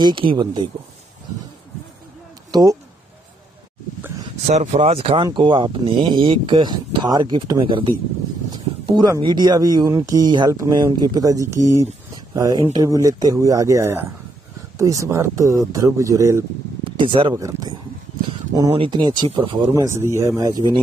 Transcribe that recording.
एक ही बंदे को। तो सरफराज खान को आपने एक थार गिफ्ट में कर दी। पूरा मीडिया भी उनकी हेल्प में, उनके पिताजी की इंटरव्यू लेते हुए आगे आया। तो इस बार तो ध्रुव जुरेल डिजर्व करते हैं, उन्होंने इतनी अच्छी परफॉर्मेंस दी है, मैच विनिंग।